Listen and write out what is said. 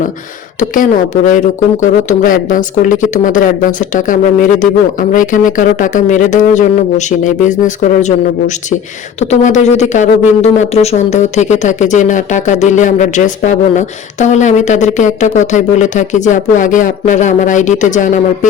তো কেন আপুরা এরকম করো? তোমরা অ্যাডভান্স করলে কি তোমাদের অ্যাডভান্সের টাকা আমরা মেরে দিব? আমরা এখানে কারো টাকা মেরে দেওয়ার জন্য বসি নাই, বিজনেস করার জন্য বসছি। তো তোমাদের যদি কারো বিন্দু মাত্র সন্দেহ থেকে থাকে যে না, টাকা দিলে আমরা ড্রেস পাবো না, তাহলে আমি তাদেরকে একটা কথাই বলে থাকি যে আপু, আগে আপনারা আমার আইডিতে যান, আমার।